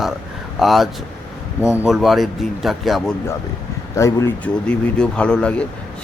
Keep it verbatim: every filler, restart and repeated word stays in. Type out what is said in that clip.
আজ মঙ্গলবারের দিনটা কেমন যাবে। তাই বলি, যদি ভিডিও ভালো লাগে।